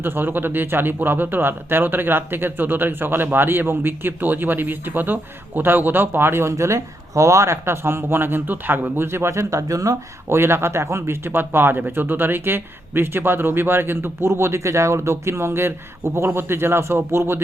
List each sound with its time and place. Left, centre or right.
0.0 s speech: right
10.2 s speech: right